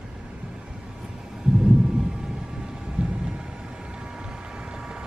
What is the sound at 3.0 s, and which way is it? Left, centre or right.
Thunder, right.